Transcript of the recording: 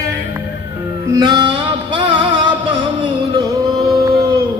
నా పాపములో.